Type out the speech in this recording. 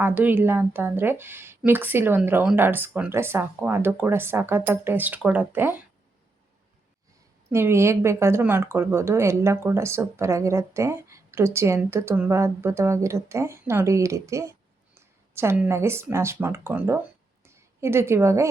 ಅದು ಇಲ್ಲ ಅಂತ ಅಂದರೆ ಮಿಕ್ಸಿಲಿ ಒಂದು ರೌಂಡ್ ಆಡಿಸ್ಕೊಂಡ್ರೆ ಸಾಕು, ಅದು ಕೂಡ ಸಖತ್ತಾಗಿ ಟೇಸ್ಟ್ ಕೊಡುತ್ತೆ. ನೀವು ಹೇಗೆ ಬೇಕಾದರೂ ಮಾಡ್ಕೊಳ್ಬೋದು, ಎಲ್ಲ ಕೂಡ ಸೂಪರಾಗಿರುತ್ತೆ. ರುಚಿ ಅಂತೂ ತುಂಬ ಅದ್ಭುತವಾಗಿರುತ್ತೆ. ನೋಡಿ, ಈ ರೀತಿ ಚೆನ್ನಾಗಿ ಸ್ಮ್ಯಾಶ್ ಮಾಡಿಕೊಂಡು ಇದಕ್ಕಿವಾಗ.